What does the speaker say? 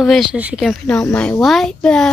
Over so she can print out my white blouse.